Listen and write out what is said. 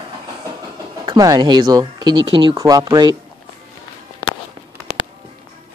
Come on, Hazel. Can you cooperate?